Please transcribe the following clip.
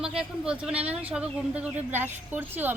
আমাকে এখন বলছে, মানে আমি এখন সবে ঘুম থেকে উঠে ব্রাশ করছি, ও।